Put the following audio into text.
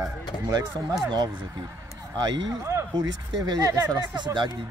Os moleques são mais novos aqui. Aí, por isso que teve essa elasticidade de